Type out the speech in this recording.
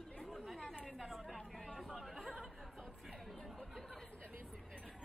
何になるんだろうね。そっちこっちの話じゃねえしみたいな。